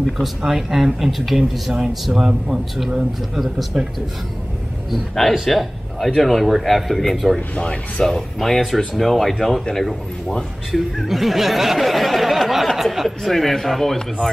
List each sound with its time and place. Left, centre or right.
0.2 s speech: centre
2.1 s speech: centre
4.9 s speech: centre
7.3 s speech: left
8.0 s speech: centre